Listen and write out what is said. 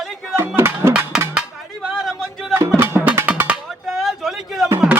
ஜொலிக்குதம்மா, அடிவாரம் கொஞ்சுதம்மா, கோட்டை ஜொலிக்குதம்மா.